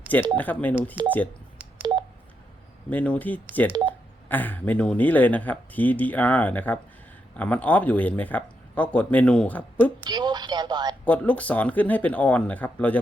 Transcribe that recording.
7 นะครับ เมนูที่ 7 เมนูที่ 7 เมนูนี้เลยนะครับ TDR นะครับมัน off อยู่เห็นไหมครับ ก็กดเมนูครับปุ๊บ Dual standby. กดลูกศรขึ้นให้เป็น on นะครับ เราจะ